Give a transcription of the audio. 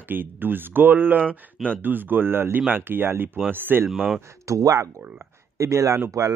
12 gòl, nan 12 gòl li make a, li pran sèlman 3 gòl. Ebyen la nou pral.